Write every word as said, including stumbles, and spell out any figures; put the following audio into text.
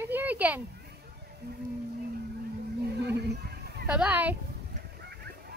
Here again. Bye-bye.